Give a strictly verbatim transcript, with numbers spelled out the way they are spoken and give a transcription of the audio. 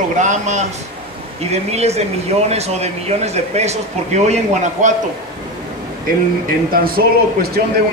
Programas y de miles de millones o de millones de pesos, porque hoy en Guanajuato, en, en tan solo cuestión de un